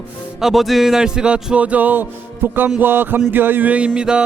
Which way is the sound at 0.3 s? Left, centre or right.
Centre.